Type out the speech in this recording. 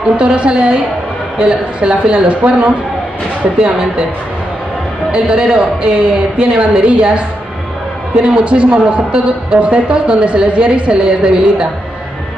Un toro sale ahí, se le afilan los cuernos, efectivamente. El torero tiene banderillas, tiene muchísimos objetos donde se les hiere y se les debilita.